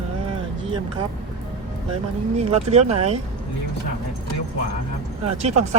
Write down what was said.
เยี่ยมครับ ไหลมานิ่งๆ เราจะเลี้ยวไหน เลี้ยวซ้ายเลี้ยวขวาครับ ชิดฝั่งซ้าย